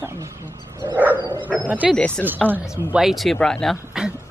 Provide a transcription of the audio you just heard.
I do this and oh, it's way too bright now.